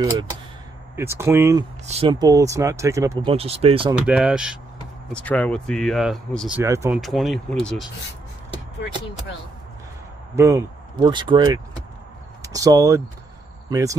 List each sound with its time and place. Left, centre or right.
0.9 s speech: centre
1.9 s speech: right
3.9 s speech: centre
7.0 s speech: centre
10.3 s speech: centre